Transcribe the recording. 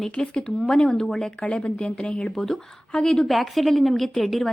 ನೆಕ್ಲೆಸ್ಗೆ ತುಂಬಾ ಒಂದು ಒಳ್ಳೆ ಕಳೆ ಬಂದಿದೆ ಅಂತಲೇ ಹೇಳ್ಬೋದು. ಹಾಗೆ ಇದು ಬ್ಯಾಕ್ ಸೈಡಲ್ಲಿ ನಮಗೆ ಥ್ರೆಡ್ ಇರುವ.